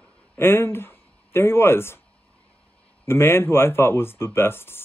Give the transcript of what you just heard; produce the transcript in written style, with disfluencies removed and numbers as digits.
And there he was. The man who I thought was the best